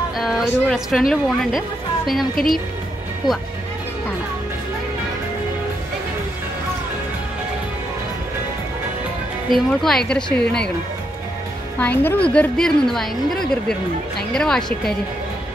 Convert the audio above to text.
ഒരു റെസ്റ്റോറൻറ്റിൽ പോകുന്നുണ്ട്. അപ്പം നമുക്കിനി പോവാം, കാണാം. ദീമോൾക്ക് ഭയങ്കര ക്ഷീണമായിരിക്കണം, ഭയങ്കര വികൃതിയായിരുന്നു, ഭയങ്കര വികൃതിയായിരുന്നു, ഭയങ്കര വാശിക്കാരി.